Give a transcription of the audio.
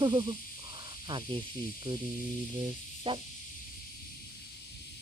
激しいクリームさん。